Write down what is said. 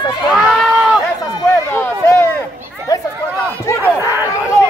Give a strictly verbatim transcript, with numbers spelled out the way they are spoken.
Esas cuerdas, esas cuerdas, eh, esas cuerdas. Uno, dos.